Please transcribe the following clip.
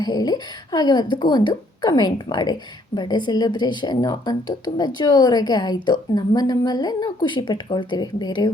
ಹೇಳಿ, ಹಾಗೆ ಅದಕ್ಕೂ ಒಂದು ಕಮೆಂಟ್ ಮಾಡಿ. ಬರ್ಡೇ ಸೆಲೆಬ್ರೇಷನ್ನು ಅಂತೂ ತುಂಬ ಜೋರಾಗೆ ಆಯಿತು. ನಮ್ಮ ನಮ್ಮಲ್ಲೇ ನಾವು ಖುಷಿ ಪಟ್ಕೊಳ್ತೀವಿ, ಬೇರೆ.